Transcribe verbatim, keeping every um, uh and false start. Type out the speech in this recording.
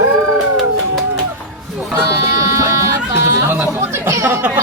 근데 못 만날 것 같아.